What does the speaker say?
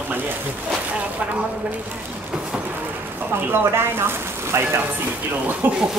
มาเนี่ย ฟาร์มมันนี่ค่ะ 2 โลได้เนาะ ไปกลับ4 กิโล